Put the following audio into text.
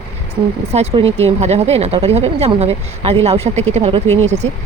Size করে নিয়ে ভাজা হবে না তরকারি হবে, যেমন হবে। আর দিয়ে লাউ শাকটা কেটে ভালো করে ধুয়ে নিয়ে এসেছি।